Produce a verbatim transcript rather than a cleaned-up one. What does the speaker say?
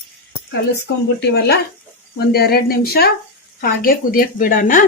ಕಲಿಸ್ಕೊಂಡ್ಬಿಟ್ಟಿವಲ್ಲ, ಒಂದೆರಡು ನಿಮಿಷ ಹಾಗೆ ಕುದಿಯಕ್ಕೆ ಬಿಡೋಣ.